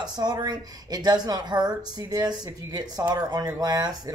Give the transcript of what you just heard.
Soldering, it does not hurt. See this? If you get solder on your glass,